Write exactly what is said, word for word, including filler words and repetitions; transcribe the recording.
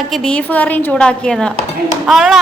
Beef കറിയും ചൂടാക്കിയതാ. ഉള്ള.